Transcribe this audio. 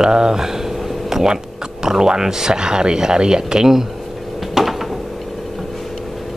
Buat keperluan sehari-hari ya, geng.